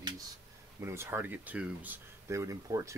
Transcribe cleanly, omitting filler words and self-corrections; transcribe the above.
When it was hard to get tubes, they would import